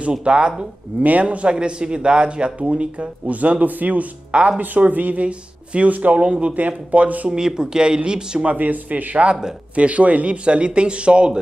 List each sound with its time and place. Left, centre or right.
0.1 s speech: right
1.0 s speech: right
7.2 s speech: centre
8.5 s speech: right